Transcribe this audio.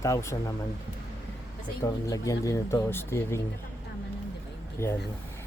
1,000 naman. Ito, lagyan din ito, steering. Yan.